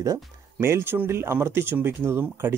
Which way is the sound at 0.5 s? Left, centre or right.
Right.